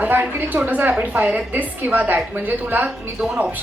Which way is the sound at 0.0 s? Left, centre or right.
Right.